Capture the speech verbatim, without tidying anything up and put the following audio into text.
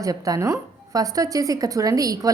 చెప్తాను. ఫస్ట్ వచ్చేసి ఇక్కడ చూడండి, ఈక్వల్.